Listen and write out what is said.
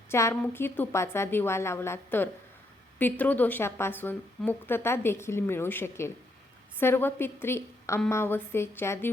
चारमुखी तुपाचा दिवा लावला तर पितृदोषापासून मुक्तता देखील मिळू शकेल. सर्व पितृ अमावस्येच्या.